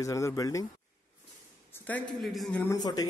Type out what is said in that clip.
Is another building. So thank you, ladies and gentlemen, for taking.